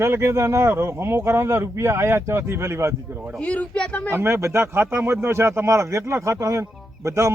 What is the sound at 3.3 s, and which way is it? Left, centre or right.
Speech, left.